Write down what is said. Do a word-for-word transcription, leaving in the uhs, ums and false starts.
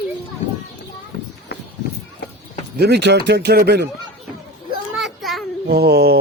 Değil mi kertenkele benim? Domates. Oo.